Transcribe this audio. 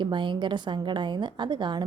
ഭയങ്കര സങ്കടമായിരുന്നു. അത് കാണുമ്പോൾ.